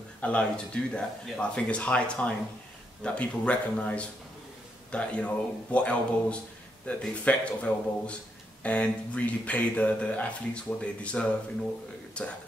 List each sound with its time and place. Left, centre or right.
0.2 s speech: centre